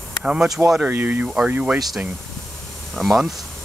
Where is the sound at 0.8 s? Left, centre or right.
Right.